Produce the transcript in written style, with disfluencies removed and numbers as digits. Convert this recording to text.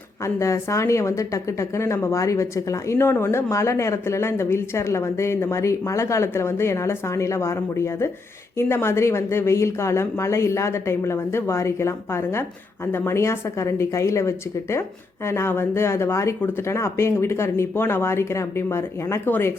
அந்த சாணியை வந்து டக்கு டக்குன்னு நம்ம வாரி வச்சுக்கலாம். இன்னொன்று ஒன்று, மழை நேரத்துலலாம் இந்த வீல் சேரில் வந்து இந்த மாதிரி மழை காலத்தில் வந்து என்னால் சாணியெல்லாம் வார முடியாது. இந்த மாதிரி வந்து வெயில் காலம் மழை இல்லாத டைமில் வந்து வாரிக்கலாம். பாருங்கள், அந்த மணியாச கரண்டி கையில் வச்சுக்கிட்டு நான் வந்து அதை வாரி கொடுத்துட்டேன்னா அப்போயே எங்கள் வீட்டுக்காரர் நீ போ நான் வாரிக்கிறேன் அப்படிம்பாரு. எனக்கு ஒரு